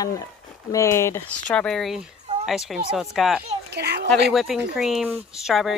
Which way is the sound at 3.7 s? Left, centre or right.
Right.